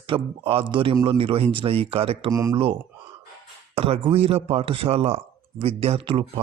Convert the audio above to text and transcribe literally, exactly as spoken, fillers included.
Club ఆధ్వర్యంలో నిర్వహించిన ఈ కార్యక్రమంలో రఘువీర పాఠశాల విద్యార్థులు.